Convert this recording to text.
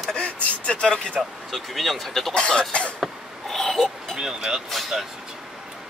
진짜 저렇게 자. 저 규빈이 형 잘 때 똑같다 진짜. 규빈이 형 내가 똑같이 할 수 있지.